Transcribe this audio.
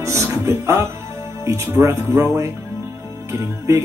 Scoop it up, each breath growing, getting bigger.